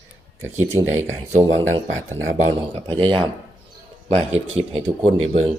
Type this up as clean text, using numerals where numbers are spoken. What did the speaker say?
ก็คิดสิ่งใดก็ให้สมหวังดังปรารถนาบ่าวหนองก็พยายาม มาเฮ็ดคลิปให้ทุกคนได้เบิ่ง